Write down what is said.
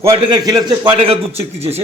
কয় টাকা খিলাচ্ছে, কয় টাকা দুধ ছেঁকতেছে।